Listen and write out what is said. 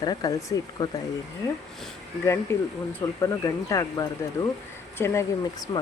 ಥರ ಕಲಸಿ ಇಟ್ಕೋತಾ ಇದ್ದೀನಿ. ಗಂಟಿಲ್ ಒಂದು ಸ್ವಲ್ಪನೂ ಗಂಟಾಗಬಾರ್ದು, ಅದು ಚೆನ್ನಾಗಿ ಮಿಕ್ಸ್.